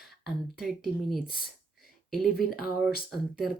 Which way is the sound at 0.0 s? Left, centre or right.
Centre.